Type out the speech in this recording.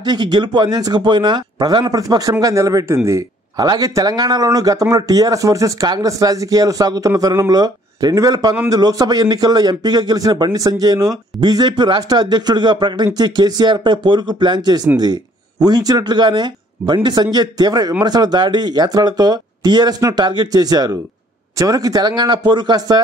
పార్టీకి గెలుపు అందించకపోయినా ప్రధాన ప్రతిపక్షంగా నిలబెట్టింది. అలాగే తెలంగాణలోనూ గతంలో టీఆర్ఎస్ వర్సెస్ కాంగ్రెస్ రాజకీయాలు సాగుతున్న తరుణంలో 2019 లోక్సభ ఎన్నికల్లో ఎంపీగా గెలిచిన బండి సంజయ్ను బీజేపీ రాష్ట్ర అధ్యక్షుడిగా ప్రకటించి కేసీఆర్ పై పోరుకు ప్లాన్ చేసింది. ఊహించినట్లుగానే బండి సంజయ్ తీవ్ర విమర్శల దాడి యాత్రలతో టీఆర్ఎస్ ను టార్గెట్ చేశారు. చివరికి తెలంగాణ పోరు కాస్త